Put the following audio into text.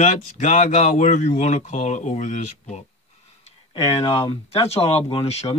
Nuts, gaga, whatever you want to call it, over this book. And that's all I'm going to show. I'm